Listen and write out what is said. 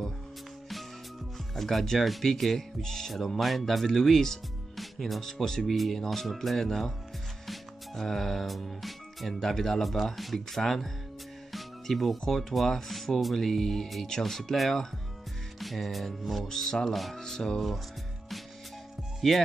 I got Gerard Piqué, which I don't mind. David Luiz, you know, supposed to be an Arsenal player now. And David Alaba, big fan. Thibaut Courtois, formerly a Chelsea player, and Mo Salah. So yeah.